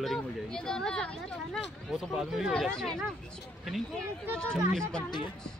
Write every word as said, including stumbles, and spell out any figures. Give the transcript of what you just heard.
Colouring हो जाएगी। बहुत ज्यादा था ना। वो तो बाद में भी हो जाती है कि नहीं, जब क्लिप बनती है।